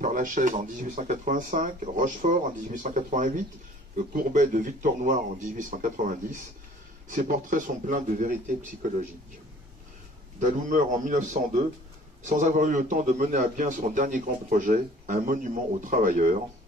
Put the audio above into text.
Père-Lachaise en 1885, Rochefort en 1888, le Courbet de Victor Noir en 1890. Ces portraits sont pleins de vérité psychologique. Dalou meurt en 1902, sans avoir eu le temps de mener à bien son dernier grand projet, un monument aux travailleurs.